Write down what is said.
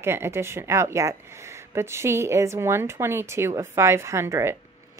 Edition out yet, but she is 122 of 500.